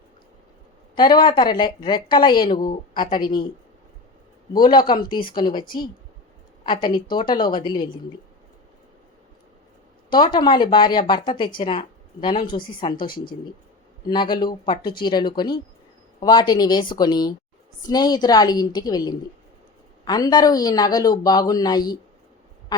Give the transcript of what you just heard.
తరువాత రెక్కల ఏనుగు అతడిని భూలోకం తీసుకుని వచ్చి అతని తోటలో వదిలి వెళ్ళింది. తోటమాలి భార్య భర్త తెచ్చిన ధనం చూసి సంతోషించింది. నగలు, పట్టు చీరలు కొని వాటిని వేసుకొని స్నేహితురాలి ఇంటికి వెళ్ళింది. అందరూ ఈ నగలు బాగున్నాయి.